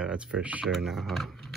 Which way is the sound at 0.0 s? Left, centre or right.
Centre.